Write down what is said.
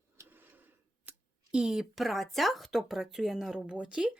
І праця, хто працює на роботі.